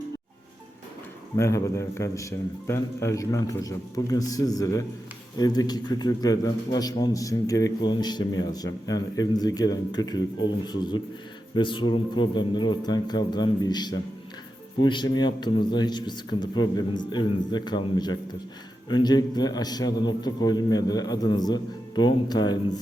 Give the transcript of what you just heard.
Merhaba değerli kardeşlerim, ben Ercüment Hoca. Bugün sizlere evdeki kötülüklerden ulaşmanız için gerekli olan işlemi yazacağım. Yani evinize gelen kötülük, olumsuzluk ve sorun problemleri ortadan kaldıran bir işlem. Bu işlemi yaptığımızda hiçbir sıkıntı probleminiz evinizde kalmayacaktır. Öncelikle aşağıda nokta koyduğum yerlere adınızı, doğum tarihinizi,